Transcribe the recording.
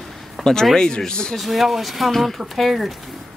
Bunch of razors. Because we always come unprepared.